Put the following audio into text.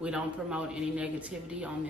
We don't promote any negativity on